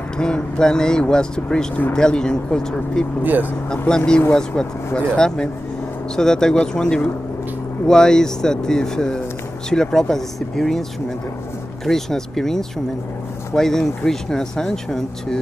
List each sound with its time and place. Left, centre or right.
0.2 s speech: centre
3.3 s speech: right
3.7 s speech: left